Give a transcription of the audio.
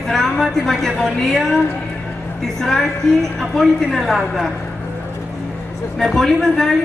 Δράμα, τη Μακεδονία, τη Θράκη, από όλη την Ελλάδα. Με πολύ μεγάλη